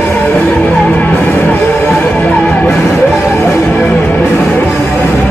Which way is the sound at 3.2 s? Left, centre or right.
Left.